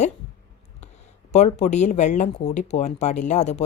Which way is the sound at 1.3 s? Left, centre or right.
Left.